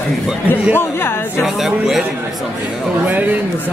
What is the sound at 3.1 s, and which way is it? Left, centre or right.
Speech, right.